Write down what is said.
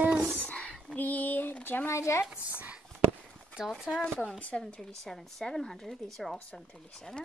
Is the Gemini Jets Delta Boeing 737-700. These are all 737.